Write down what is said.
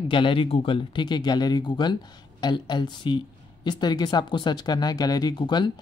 Gallery Google, ठीक है, gallery Google LLC, इस तरीके से आपको सर्च करना है, गैलरी गूगल।